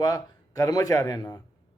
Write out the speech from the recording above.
कर्मचाऱ्यांना.